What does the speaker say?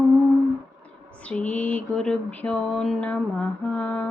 శ్రీ గురుభ్యో నమః.